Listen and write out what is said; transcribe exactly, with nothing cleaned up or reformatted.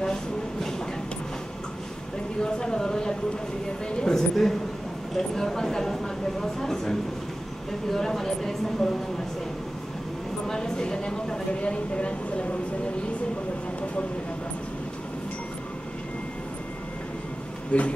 Su justificante. Regidor Salvador de la Cruz Rodríguez Reyes. Presente. Regidor Juan Carlos Márquez Rosas. Presente. Regidora María Teresa Corona Marcelo. Informarles que tenemos la mayoría de integrantes de la Comisión Edilicia y por lo tanto quórum de la aprobación.